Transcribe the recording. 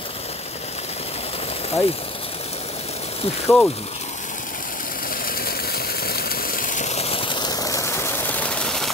Aí. Que show, gente.